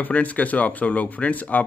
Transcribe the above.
Friends, कैसे हो आप सब लोग। फ्रेंड्स, आप